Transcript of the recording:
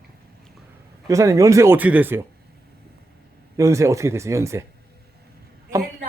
여사님 연세가 어떻게 되세요? 연세 어떻게 되세요? 연세.